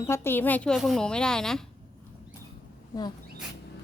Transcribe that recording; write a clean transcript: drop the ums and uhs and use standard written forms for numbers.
เขาตีแม่ช่วยพวกหนูไม่ได้นะ